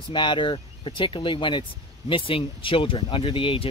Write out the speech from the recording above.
Matter, particularly when it's missing children under the age of